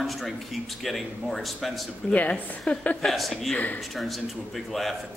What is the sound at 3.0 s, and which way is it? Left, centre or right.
Speech, centre.